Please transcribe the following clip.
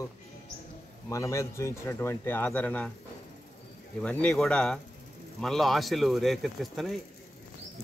మన మీద చూపించినటువంటి ఆదరణ ఇవన్నీ కూడా మనలో ఆశలు రేకెత్తిస్తున్నాయి.